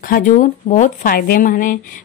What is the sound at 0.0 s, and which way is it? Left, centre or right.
A woman's voice, left.